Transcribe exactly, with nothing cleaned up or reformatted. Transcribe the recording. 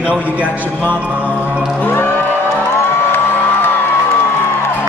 Know you got your mama.